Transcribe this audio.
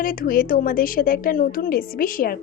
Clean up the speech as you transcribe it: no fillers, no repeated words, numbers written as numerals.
ধুয়ে তোমাদের সাথে একটা নতুন রেসিপি শেয়ার।